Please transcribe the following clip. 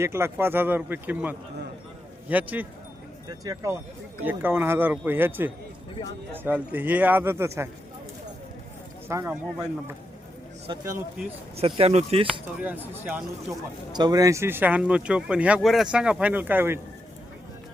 1,05,000 रुपये किंमत. ह्याची? त्याची 51. 51,000 रुपये ह्याचे. चालते, हे आदतच आहे. सांगा मोबाईल नंबर. 9730. 9730. 849654. 849654. ह्या गोऱ्यात सांगा फायनल काय होईल?